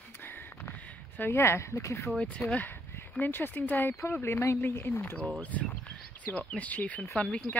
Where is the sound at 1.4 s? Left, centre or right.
Left.